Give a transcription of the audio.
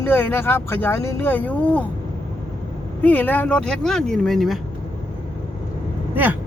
รื่อยๆนะครับ ขยายเรื่อยๆอยู่ นี่แหละรถเฮ็ดงานนี่ไหมนี่ไหม เนี่ย